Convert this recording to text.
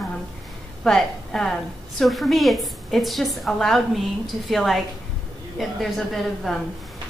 So for me, it's just allowed me to feel like there's a bit of